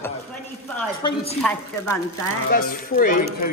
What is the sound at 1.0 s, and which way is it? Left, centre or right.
Speech, centre.